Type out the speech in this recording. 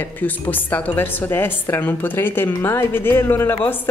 È più spostato verso destra, non potrete mai vederlo nella vostra